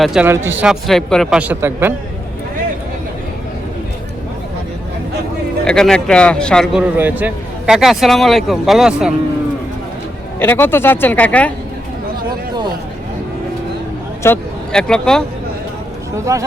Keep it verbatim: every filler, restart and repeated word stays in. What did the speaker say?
চ্যানেলটি সাবস্ক্রাইব করে পাশে থাকবেন। এখানে একটা ষাঁড় গরু রয়েছে। কাকা আসসালামু আলাইকুম, ভালো আছেন? এটা কত চাচ্ছেন কাকা? এক লক্ষ।